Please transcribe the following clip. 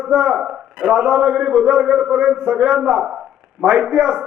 राधानगरी भुदरगड पर्यंत सगळ्यांना माहिती असतं.